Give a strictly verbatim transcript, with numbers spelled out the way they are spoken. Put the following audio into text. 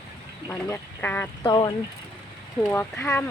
บรรยากาศตอน หัวค่ำ